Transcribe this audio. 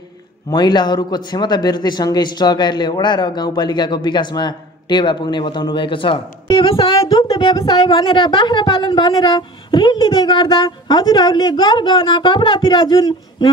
महिलाहरूको क्षमता वृद्धिसँगै सहकारीले वडा र गाउँपालिकाको विकासमा टेवा पुग्ने बताउनु भएको छ। व्यवसाय, दुग्ध व्यवसाय भनेर, बाख्रा पालन भनेर ऋण लिँदै गर्दा हजुरहरूले गरगहना कपडातिर जुन।